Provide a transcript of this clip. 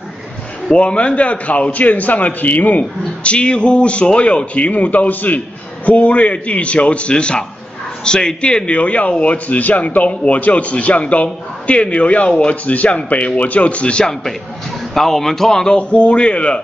我们的考卷上的题目，几乎所有题目都是忽略地球磁场，所以电流要我指向东，我就指向东；电流要我指向北，我就指向北。然后我们通常都忽略了。